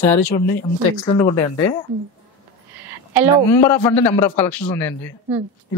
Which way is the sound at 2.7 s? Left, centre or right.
Centre.